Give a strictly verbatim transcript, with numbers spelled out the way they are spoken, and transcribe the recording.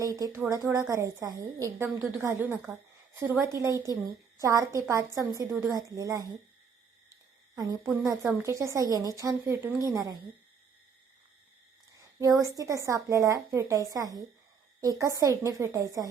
इथे थोडं थोडं करायचं आहे, एकदम दूध घालू नका. सुरुवातीला इथे मी चार ते पाच चमचे दूध घातलेलं आहे आणि पुन्हा चमच्याच्या साहाय्याने छान फेटून घेणार आहे. व्यवस्थित असं आपल्याला फेटायचं आहे, एकाच साईडने फेटायचं आहे.